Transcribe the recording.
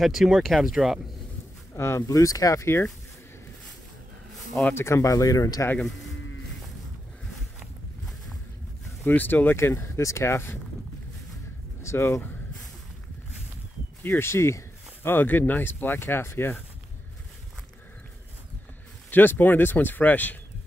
Had two more calves drop. Blue's calf here. I'll have to come by later and tag him. Blue's still licking this calf. So he or she, oh, a good, nice black calf, yeah. Just born, this one's fresh.